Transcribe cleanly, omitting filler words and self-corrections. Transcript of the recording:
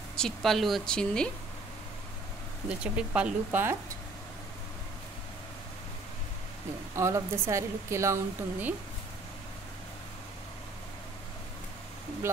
Chit పళ్ళు వచ్చింది. ఇది వచ్చేప్పటికి పళ్ళు part. All of the sari look ఇలా ఉంటుంది.